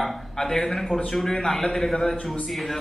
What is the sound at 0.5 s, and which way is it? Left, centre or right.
A man's voice, centre.